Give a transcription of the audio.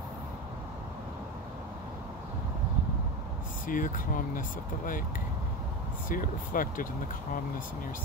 See the calmness of the lake. See it reflected in the calmness in your